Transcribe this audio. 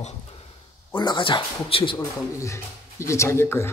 올라가자. 복층에서 올라가면 이게 자기 거야.